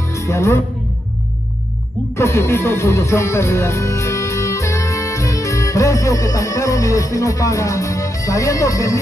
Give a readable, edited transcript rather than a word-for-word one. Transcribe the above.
Que alumbre un poquitito su ilusión perdida. Precio que tan caro mi destino paga, sabiendo que en